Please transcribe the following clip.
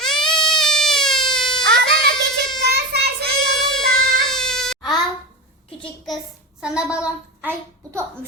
Ağlama küçük kız, her şey yolunda. Al küçük kız, sana balon. Ay, bu topmuş.